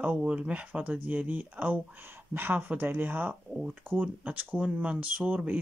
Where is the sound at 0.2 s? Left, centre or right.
Centre.